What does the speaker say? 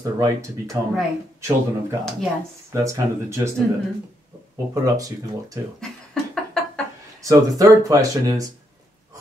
The right to become children of God. Yes. That's kind of the gist of it. We'll put it up so you can look too. So the third question is,